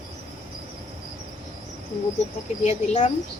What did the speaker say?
দুধের পাখি দিয়ে দিলাম।